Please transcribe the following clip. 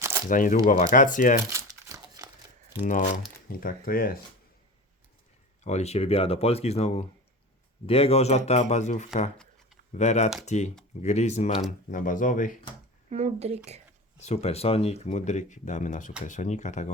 Za niedługo wakacje. No i tak to jest. Oli się wybiera do Polski znowu. Diego Jota, bazówka. Verratti, Griezmann na bazowych. Mudryk. Super Sonic, Mudryk, damy na Super Sonika, tak.